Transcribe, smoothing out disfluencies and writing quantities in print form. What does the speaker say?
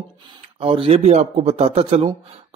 और ये भी आपको बताता चलूं।